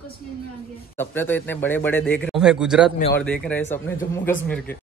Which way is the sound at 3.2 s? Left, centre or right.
Centre.